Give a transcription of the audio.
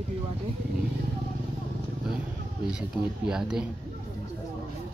Wi, polisye ki met pye atè.